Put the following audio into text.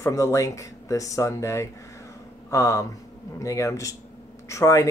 From the Linc this Sunday. And again, I'm just trying to